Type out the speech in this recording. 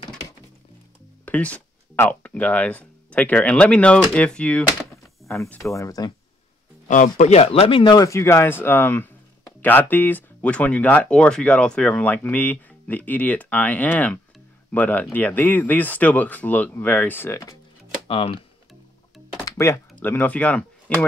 Peace out, guys. Take care. And let me know if you... I'm spilling everything. But yeah, let me know if you guys got these, which one you got, or if you got all three of them like me, the idiot I am. But yeah, these steelbooks look very sick. But yeah, let me know if you got them. Anyway.